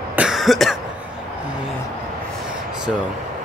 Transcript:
Yeah. So.